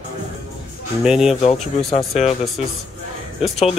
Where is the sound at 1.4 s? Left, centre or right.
Centre.